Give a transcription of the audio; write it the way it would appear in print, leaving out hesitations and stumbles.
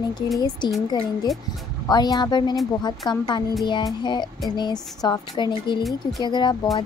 के लिए स्टीम करेंगे। और यहाँ पर मैंने बहुत कम पानी लिया है इन्हें सॉफ्ट करने के लिए, क्योंकि अगर आप बहुत